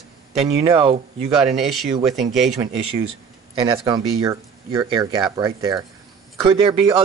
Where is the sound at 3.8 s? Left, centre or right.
Centre.